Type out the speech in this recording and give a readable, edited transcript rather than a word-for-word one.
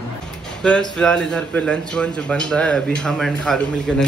तो फिलहाल इधर पे लंच वंच बन रहा है, अभी हम एंड खालू मिलके लंच।